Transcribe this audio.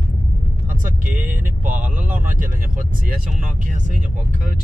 Họ sao kế này bỏ lo lo nó chỉ là nhà khó chia xong nó kia xứ nhà khó khơi.